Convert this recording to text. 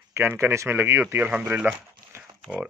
Can can इसमें लगी होती है अल्हम्दुलिल्लाह। और।